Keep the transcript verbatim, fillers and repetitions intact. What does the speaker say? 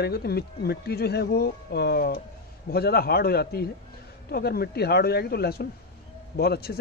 करेंगे तो मिट्टी जो है वो बहुत ज़्यादा हार्ड हो जाती है। तो अगर मिट्टी हार्ड हो जाएगी तो लहसुन बहुत अच्छे से।